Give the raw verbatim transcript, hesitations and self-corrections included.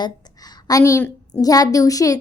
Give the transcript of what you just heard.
आणि ह्या दिवशी.